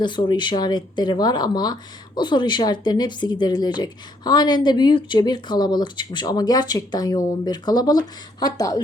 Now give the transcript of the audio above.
Soru işaretleri var ama o soru işaretlerinin hepsi giderilecek. Hanende büyükçe bir kalabalık çıkmış ama gerçekten yoğun bir kalabalık. Hatta